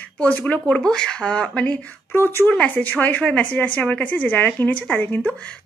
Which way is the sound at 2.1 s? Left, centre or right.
Left.